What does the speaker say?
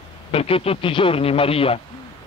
Perché tutti i giorni Maria.